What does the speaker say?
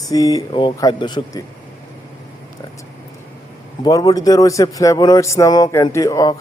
C ও খাদ্য শক্তি। আচ্ছা, বরবটিতে রয়েছে ফ্ল্যাভোনয়েডস নামক।